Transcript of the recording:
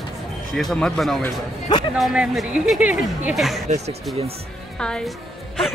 ये सब मत बनाओ मेरे साथ। No memory. Best experience. Hi.